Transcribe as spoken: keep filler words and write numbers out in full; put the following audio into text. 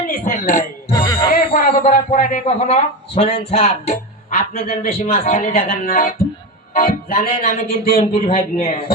নিচের লয়। এই পড়া তো তোরা পড়ায় নেই কখনো। শোনেন স্যার, আপনি যেন বেশি মাঝখানে দেখান না, জানেন আমি কিন্তু এমপির ভাগ্নে।